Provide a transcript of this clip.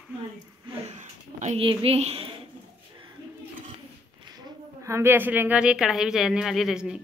और ये भी हम भी ऐसे लेंगे। और ये कढ़ाई भी जाने वाली रजनी।